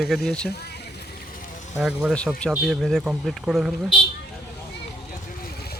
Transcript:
রেখে দিয়েছে, একবারে সব চাপিয়ে বেঁধে কমপ্লিট করে ফেলবে।